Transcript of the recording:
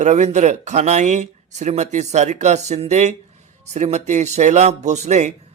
Ravindra Khanai, Shrimati Sarika Shinde, Shrimati Shaila Bhosle.